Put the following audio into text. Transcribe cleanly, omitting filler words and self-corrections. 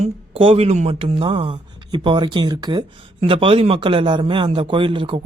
கோவிலும் மட்டும்தான் இப்போ வரைக்கும் இருக்குது. இந்த பகுதி மக்கள் எல்லாருமே அந்த கோயிலில் இருக்க.